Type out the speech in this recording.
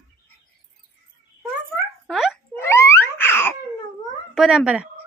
ఆ? పోదాం పద.